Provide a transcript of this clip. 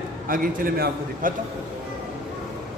आगे चले, मैं आपको दिखाता हूँ।